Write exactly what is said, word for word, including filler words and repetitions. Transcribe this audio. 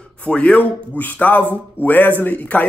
Foi eu, Gustavo, Wesley e Caio.